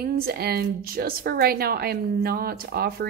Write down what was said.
And just for right now, I am not offering